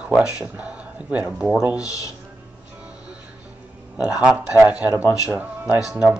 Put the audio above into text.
Question. I think we had a Bortles. That hot pack had a bunch of nice